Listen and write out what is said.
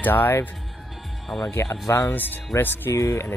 Dive. I want to get advanced rescue and